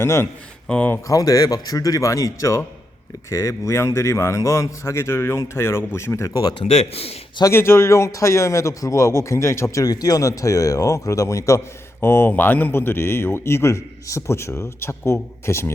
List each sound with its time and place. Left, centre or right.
0.0 s a man's voice: left
0.7 s speech: centre
1.0 s a man's voice: left
7.5 s a man's voice: left
9.8 s a man's voice: left
11.9 s a man's voice: left